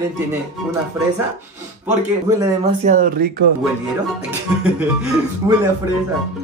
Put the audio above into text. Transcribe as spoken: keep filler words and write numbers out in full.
Tiene una fresa porque huele demasiado rico. ¿Huelieron? Huele a fresa.